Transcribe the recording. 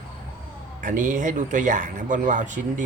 อันนี้ให้ดูตัวอย่างนะบอลวาล์วชิ้นเดี